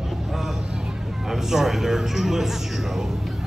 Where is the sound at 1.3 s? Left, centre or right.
Centre.